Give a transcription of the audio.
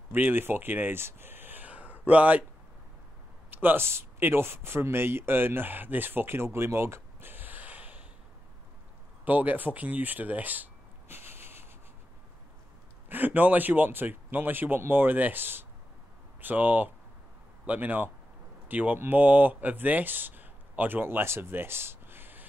Really fucking is. Right. That's enough from me and this fucking ugly mug. Don't get fucking used to this. Not unless you want to. Not unless you want more of this. So, let me know. Do you want more of this, or do you want less of this?